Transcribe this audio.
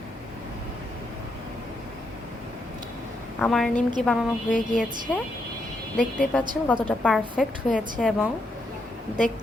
আমার নিমকি বানানো হয়ে গিয়েছে। দেখতেই পাচ্ছেন কতটা পারফেক্ট হয়েছে এবং।